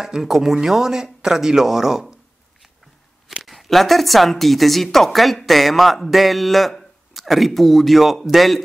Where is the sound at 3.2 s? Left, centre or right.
Centre.